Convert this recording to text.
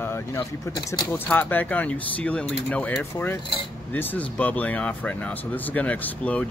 You know, if you put the typical top back on and you seal it and leave no air for it, this is bubbling off right now. So this is gonna explode.